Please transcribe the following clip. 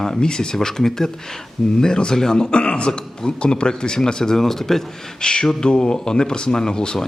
Місяці ваш комітет не розглянув законопроект 1895 щодо неперсонального голосування.